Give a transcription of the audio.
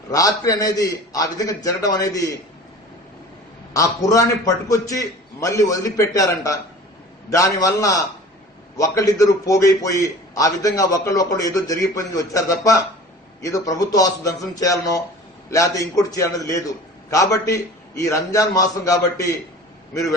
రాత్రి అనేది ఆ విధంగా జరగడం అనేది ఆ కుర్రాన్ని పట్టుకొచ్చి మళ్ళీ వదిలిపెట్టారంట. దానివలన ఒకళ్ళిద్దరు పోగైపోయి ఆ విధంగా ఒకళ్ళు ఒకళ్ళు ఏదో జరిగిపోయింది వచ్చారు తప్ప ఏదో ప్రభుత్వ ఆస్తు ధ్వంసం చేయాలనో లేకపోతే ఇంకోటి చేయాలనేది లేదు. కాబట్టి ఈ రంజాన్ మాసం కాబట్టి మీరు.